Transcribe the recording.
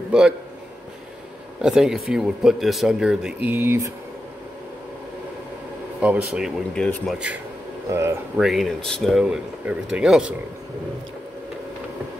But I think if you would put this under the eave, obviously it wouldn't get as much rain and snow and everything else on it.